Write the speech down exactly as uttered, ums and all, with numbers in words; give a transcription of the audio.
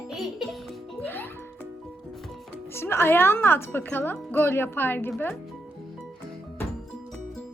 Şimdi ayağınla at bakalım. Gol yapar gibi.